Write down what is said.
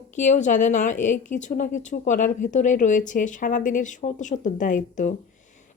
কেউ জানে না এই কিছু না কিছু করার ভেতরে রয়েছে সারাদিনের শত শত দায়িত্ব।